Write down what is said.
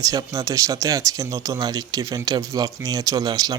আপনাদের সাথে আজকে নতুন আরেকটি ইভেন্টের ব্লগ নিয়ে চলে আসলাম।